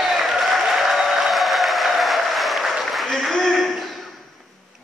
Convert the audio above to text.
Imi.